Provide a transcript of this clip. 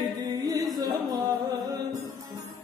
Zaman.